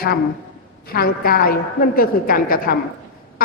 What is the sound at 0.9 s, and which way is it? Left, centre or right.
A woman's voice, left.